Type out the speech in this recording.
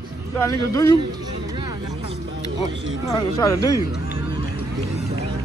You got niggas do you? I try to do you.